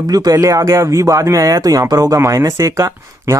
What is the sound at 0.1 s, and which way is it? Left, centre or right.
Speech, right.